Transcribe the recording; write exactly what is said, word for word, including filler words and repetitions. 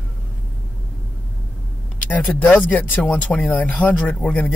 And if it does get to one twenty-nine hundred, we're gonna get